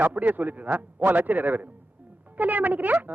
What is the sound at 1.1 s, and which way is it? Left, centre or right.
Speech, right.